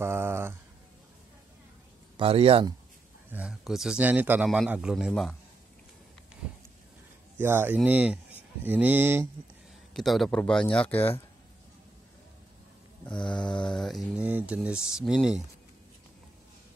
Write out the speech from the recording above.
Varian ya, khususnya ini tanaman aglonema. Ya, ini kita udah perbanyak ya. Ini jenis mini.